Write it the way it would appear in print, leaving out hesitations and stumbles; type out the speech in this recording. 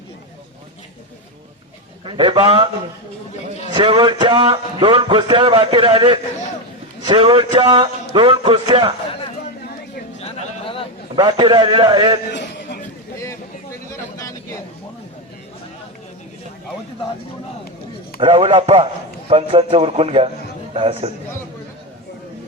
हे बा, शेवटच्या दोन कुस्त्या बाकी राहिलेत. शेवटच्या दोन कुस्त्या बाकी राहिलेल्या आहेत. राहुल आप्पा, पंचांचं उरकून घ्या असं.